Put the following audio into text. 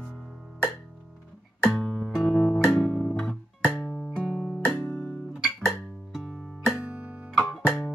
(no speech)